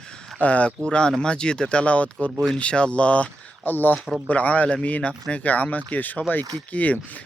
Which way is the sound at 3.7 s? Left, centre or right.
Left.